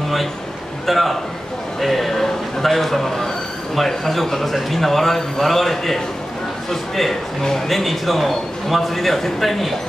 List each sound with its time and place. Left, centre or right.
0.8 s a man's voice: centre